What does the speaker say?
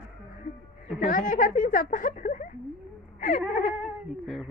Te van a dejar sin zapatos.